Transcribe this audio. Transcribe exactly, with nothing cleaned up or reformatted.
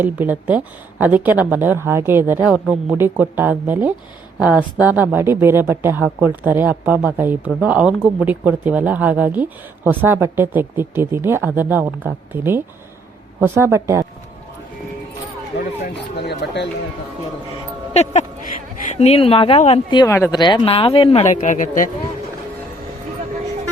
ಬೀಳುತ್ತೆ. ಅದಕ್ಕೆ ನಮ್ಮ ಮನೆಯವ್ರು ಹಾಗೆ ಇದ್ದಾರೆ. ಅವ್ರನ್ನ ಮುಡಿ ಕೊಟ್ಟಾದಮೇಲೆ ಸ್ನಾನ ಮಾಡಿ ಬೇರೆ ಬಟ್ಟೆ ಹಾಕ್ಕೊಳ್ತಾರೆ ಅಪ್ಪ ಮಗ ಇಬ್ರು. ಅವನಿಗೂ ಮುಡಿ ಕೊಡ್ತೀವಲ್ಲ, ಹಾಗಾಗಿ ಹೊಸ ಬಟ್ಟೆ ತೆಗೆದಿಟ್ಟಿದ್ದೀನಿ, ಅದನ್ನು ಅವನಿಗೆ ಹಾಕ್ತೀನಿ ಹೊಸ ಬಟ್ಟೆ. ನೋಡಿ ಫ್ರೆಂಡ್ಸ್, ನನಗೆ ಬಟ್ಟೆ ಇಲ್ಲ. ನೀನ್ ಮಗ ವಾಂತಿ ಮಾಡಿದ್ರೆ ನಾವೇನ್ ಮಾಡೋಕ್ಕಾಗತ್ತೆ?